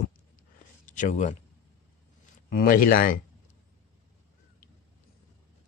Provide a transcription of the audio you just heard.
54। महिलाएं।